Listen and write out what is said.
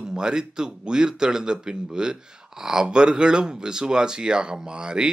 மரித்து உயிர்த்தெழுந்த பின்பு அவர்களும் விசுவாசியாக மாறி.